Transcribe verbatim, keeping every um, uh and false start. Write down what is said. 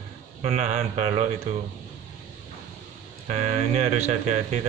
menahan balok itu. Nah, ini harus hati-hati.